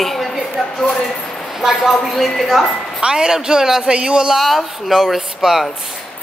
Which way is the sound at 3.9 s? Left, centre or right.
Right.